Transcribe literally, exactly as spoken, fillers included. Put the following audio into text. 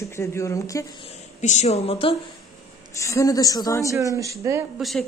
Şükrediyorum ki bir şey olmadı. Şu fönü de şuradan görünüşü de bu şekilde.